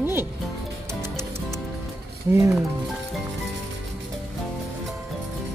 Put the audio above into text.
에휴.